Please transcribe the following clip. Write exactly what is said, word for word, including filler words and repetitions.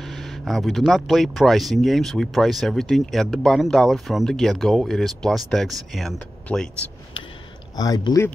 Uh, we do not play pricing games. We price everything at the bottom dollar from the get-go. It is plus tax and plates. I believe